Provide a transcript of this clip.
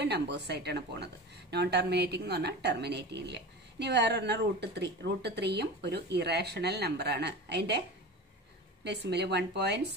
Numbers ആയിട്ടാണ് പോണത്. Non terminating എന്ന് പറഞ്ഞാൽ ടെർമിനേറ്റ് ചെയ്യുന്നില്ല. ഇനി വേറെ പറഞ്ഞാൽ √3. √3യും ഒരു ഇറാഷണൽ നമ്പറാണ്. അതിന്റെ ഡെസിമൽ 1.